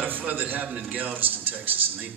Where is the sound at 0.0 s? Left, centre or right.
Right.